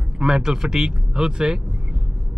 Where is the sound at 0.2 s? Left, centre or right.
Centre.